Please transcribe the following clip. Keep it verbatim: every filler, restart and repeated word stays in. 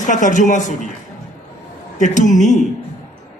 इसका तर्जुमा सुनिए कि टू मी।